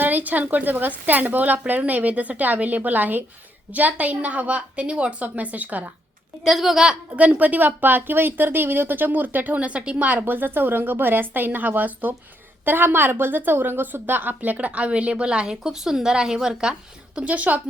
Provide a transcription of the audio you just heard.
आणि छान क्वालिटीचं बघा स्टँड बाउल आपल्याला नैवेद्यासाठी अवेलेबल आहे. ज्या ताईंना हवा त्यांनी व्हॉट्सअप मेसेज करा. त्याच बघा, गणपती बाप्पा किंवा इतर देवी देवताच्या मूर्त्या ठेवण्यासाठी मार्बलचा चौरंग बऱ्याच ताईंना हवा असतो, तर हा मार्बलचा चौरंग सुद्धा आपल्याकडे अवेलेबल आहे. खूप सुंदर आहे बरं का. तुमच्या शॉप.